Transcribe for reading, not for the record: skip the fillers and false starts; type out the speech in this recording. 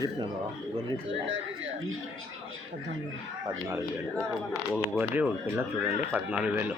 చెప్తున్నాను గొర్రె పిల్ల 14,000. ఒక గొర్రె ఒక పిల్ల చూడండి, 14,000.